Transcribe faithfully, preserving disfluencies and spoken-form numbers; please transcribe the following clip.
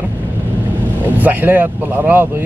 وتزحليت بالاراضي.